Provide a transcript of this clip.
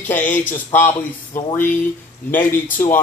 EKH is probably 3, maybe 2 on